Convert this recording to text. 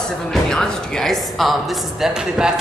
If I'm gonna be honest with you guys, this is definitely the fastest.